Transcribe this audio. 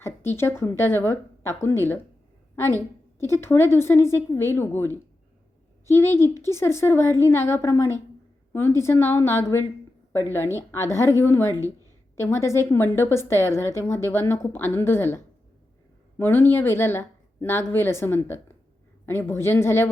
हत्तीच्या खुंटाजवळ टाकून दिलं आणि तिथे थोड्या दिवसांनीच एक वेल उगवली. ही वेल इतकी सरसर वाढली नागाप्रमाणे, म्हणून तिचं नाव नागवेल पडलं आणि आधार घेऊन वाढली. तेव्हा त्याचा एक मंडपच तयार झाला. तेव्हा देवांना खूप आनंद झाला, म्हणून या वेलाला नागवेल असं म्हणतात. आणि भोजन झाल्यावर.